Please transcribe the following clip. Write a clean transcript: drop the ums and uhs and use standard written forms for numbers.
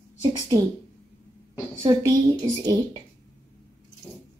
16. So t is 8.